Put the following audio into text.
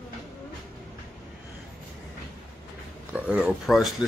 Got a little price list.